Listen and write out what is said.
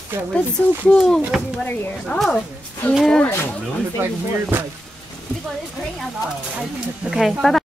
That's so cool. That would be what year? Oh. Yeah. Oh, really? It's like weird, like. Okay, bye-bye.